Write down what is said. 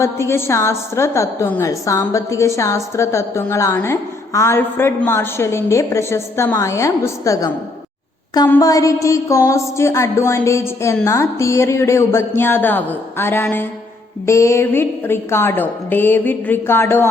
സാമ്പത്തിക ശാസ്ത്ര തത്വങ്ങൾ. സാമ്പത്തിക ശാസ്ത്ര തത്വങ്ങളാണ് ആൽഫ്രഡ് മാർഷലിന്റെ പ്രശസ്തമായ പുസ്തകം. Comparative cost advantage എന്ന തിയറിയുടെ ഉപജ്ഞാതാവ് ആരാണ്? David Ricardo. David Ricardo.